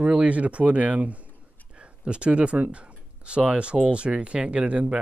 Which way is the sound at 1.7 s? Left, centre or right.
Right.